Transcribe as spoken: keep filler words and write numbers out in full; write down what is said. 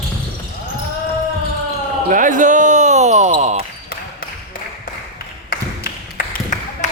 나이스!